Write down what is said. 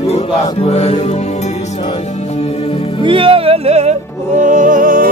Yo pa kwè, yo mouri san jije. Kriye rele.